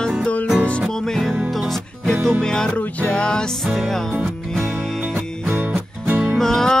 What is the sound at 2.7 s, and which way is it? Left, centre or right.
Music, left.